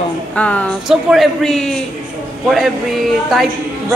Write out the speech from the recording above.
So for every type.